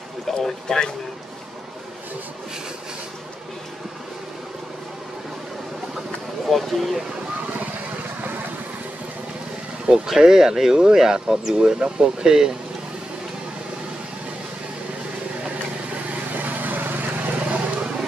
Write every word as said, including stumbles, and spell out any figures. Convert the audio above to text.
វីដេអូច្រេញ ហ្វ័រ ជី ហ្វ័រ ខេ អានេះអើយអាថតយូរដល់ ហ្វ័រ ខេ។